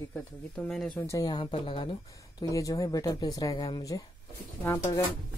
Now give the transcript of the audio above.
दिक्कत होगी, तो मैंने सोचा यहाँ पर लगा दूँ, तो ये जो है बेटर प्लेस रहेगा मुझे। यहाँ पर अगर।